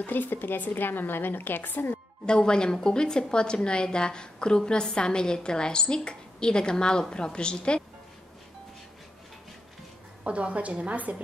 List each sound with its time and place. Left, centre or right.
0.0 s a woman's voice: left
2.2 s a woman's voice: centre
10.2 s a woman's voice: right